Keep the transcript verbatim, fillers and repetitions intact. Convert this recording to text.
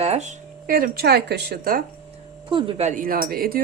Yarım çay kaşığı da pul biber ilave ediyorum.